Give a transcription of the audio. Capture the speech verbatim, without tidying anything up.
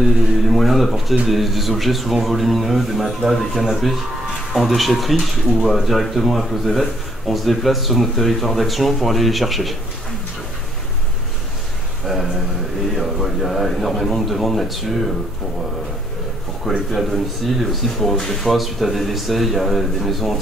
Les moyens d'apporter des, des objets souvent volumineux, des matelas, des canapés en déchetterie ou euh, directement à Plozévet. On se déplace sur notre territoire d'action pour aller les chercher. Euh, et euh, ouais, il y a énormément de demandes là-dessus euh, pour, euh, pour collecter à domicile et aussi pour des fois, suite à des décès, il y a des maisons.